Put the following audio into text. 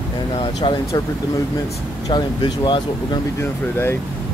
And try to interpret the movements, try to visualize what we're going to be doing for today.